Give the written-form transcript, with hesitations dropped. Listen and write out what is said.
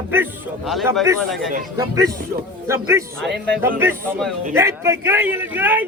2600, 2600, 2600, 2600, 2600। এই পাইকারি।